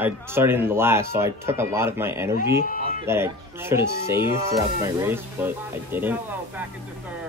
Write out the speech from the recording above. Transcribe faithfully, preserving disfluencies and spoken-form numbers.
I started in the last, so I took a lot of my energy that I should have saved throughout my race, but I didn't.